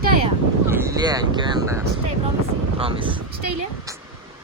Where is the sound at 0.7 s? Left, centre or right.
Centre.